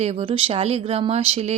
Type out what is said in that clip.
ದೇವರು ಶಾಲಿಗ್ರಾಮ ಶಿಲೆ.